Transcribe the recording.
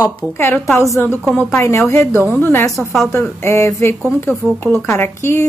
Quero tá usando como painel redondo, né? Só falta ver como que eu vou colocar aqui.